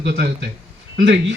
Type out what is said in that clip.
ಗೊತ್ತಾಗುತ್ತೆ. ಅಂದರೆ ಈ.